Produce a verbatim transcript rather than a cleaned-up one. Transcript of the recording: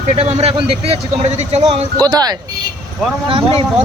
সেটা আমরা এখন দেখতে যাচ্ছি, তোমরা যদি চলো আমাদের। কোথায়? সামনে।